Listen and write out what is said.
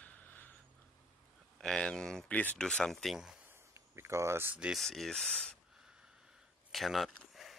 And please do something, because this is cannot.